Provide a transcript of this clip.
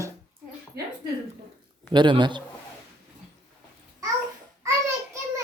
Yer misin dedim? Ver Ömer.